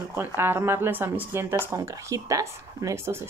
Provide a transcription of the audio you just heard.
a armarles a mis clientas con cajitas. Estos.